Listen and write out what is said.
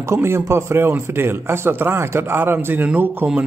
Komt mie een poa Froagen vedäl. Es daut rajcht, daut Adam siene Nokomen